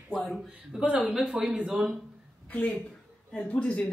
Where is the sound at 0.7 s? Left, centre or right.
Centre.